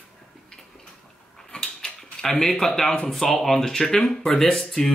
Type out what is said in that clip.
I may cut down some salt on the chicken for this to